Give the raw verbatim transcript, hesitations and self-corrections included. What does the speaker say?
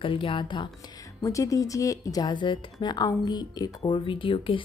गया था। मुझे दीजिए इजाज़त, मैं आऊँगी एक और वीडियो के।